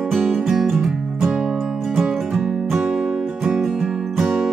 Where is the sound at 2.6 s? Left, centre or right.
Centre.